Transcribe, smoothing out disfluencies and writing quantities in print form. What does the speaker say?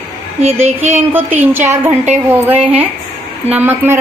ये देखिए, इनको 3-4 घंटे हो गए हैं नमक में।